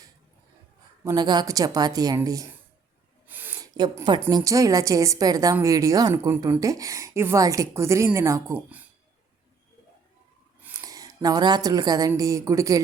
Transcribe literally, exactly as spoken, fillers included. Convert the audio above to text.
మునగాకు చపాతీ అండి. ఎప్పటి నుంచో ఇలా చేసి పెడదాం వీడియో అనుకుంటుంటే ఇవాళ కుదిరింది నాకు. నవరాత్రులు కదండి, గుడికి.